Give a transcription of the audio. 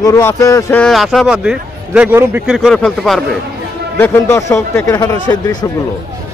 গরু আছে, সে আশাবাদী যে গরু বিক্রি করে ফেলতে পারবে। দেখুন দর্শক, টেকেরহাটের সেই দৃশ্যগুলো।